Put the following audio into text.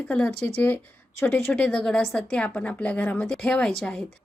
कलरचे जे छोटे छोटे दगड असतात ते आपण आपल्या घरामध्ये ठेवायचे आहेत.